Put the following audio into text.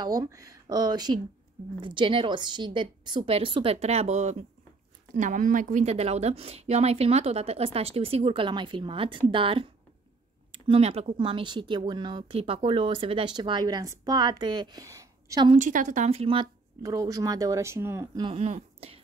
Om și generos și de super, super treabă. N-am numai cuvinte de laudă. Eu am mai filmat odată, ăsta știu sigur că l-am mai filmat, dar nu mi-a plăcut cum am ieșit eu în clip acolo, se vedea și ceva aiurea în spate și am muncit atât, am filmat vreo jumătate de oră și nu, nu, nu.